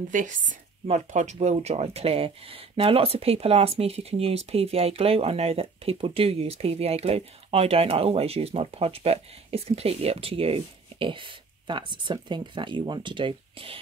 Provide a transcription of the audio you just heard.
This Mod Podge will dry clear. Now, lots of people ask me if you can use PVA glue. I know that people do use PVA glue. I don't. I always use Mod Podge, but it's completely up to you if that's something that you want to do.